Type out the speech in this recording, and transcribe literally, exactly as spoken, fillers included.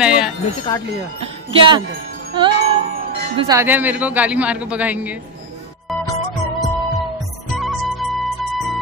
यार। मेरे से काट लिया। क्या घुसा दिया मेरे को, गाली मार के भगाएंगे।